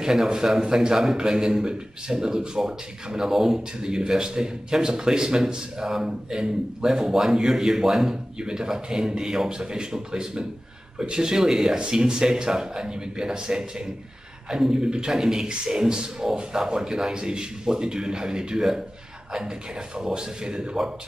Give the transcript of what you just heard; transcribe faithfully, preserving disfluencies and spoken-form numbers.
Kind of um, things I would bring and would certainly look forward to coming along to the university. In terms of placements, um, in level one, your year one, you would have a ten-day observational placement, which is really a scene setter, and you would be in a setting and you would be trying to make sense of that organisation, what they do and how they do it, and the kind of philosophy that they work to.